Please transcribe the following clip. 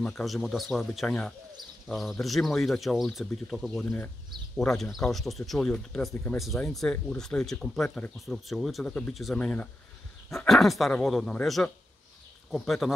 Kažemo da svoja obećanja držimo i da će ova ulica biti u toku godine urađena. Kao što ste čuli od predsednika mesne zajednice, uslediće kompletna rekonstrukcija ulice, dakle biće zamenjena stara vodovodna mreža, kompletan.